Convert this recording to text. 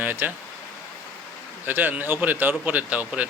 এটা এটা উপরেরটা, উপরেরটা, উপরের।